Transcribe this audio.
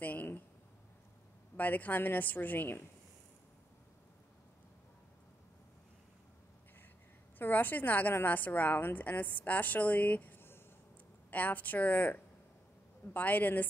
By the communist regime. So Russia's not going to mess around, and especially after Biden.